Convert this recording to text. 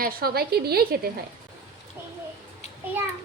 হ্যাঁ, সবাইকে দিয়েই খেতে হয়।